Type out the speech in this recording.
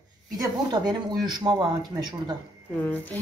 Bir de burada benim uyuşma var hakime şurada.